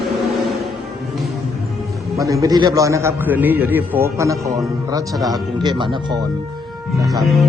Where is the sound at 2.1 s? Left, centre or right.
Centre.